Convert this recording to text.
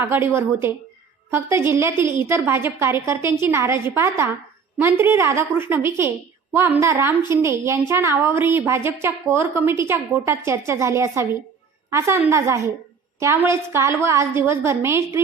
आघाडीवर होते. फक्त जिल्ह्यातील इतर भाजप कार्यकर्त्यांची नाराजी पाहता मंत्री राधाकृष्ण विखे व आमदार राम शिंदे यांच्या नावावरही भाजपच्या कोर कमिटीच्या गोटात चर्चा झाली असावी, असा अंदाज आहे. त्यामुळेच काल व आज दिवसभर मेन स्ट्रीम.